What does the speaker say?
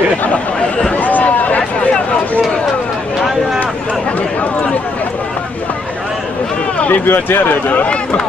Wem gehört der denn?